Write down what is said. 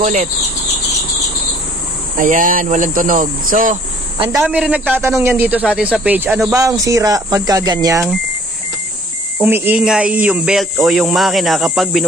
Ulit. Ayan, walang tunog. So, ang dami rin nagtatanong yan dito sa atin sa page. Ano ba ang sira pagka ganyang umiingay yung belt o yung makina kapag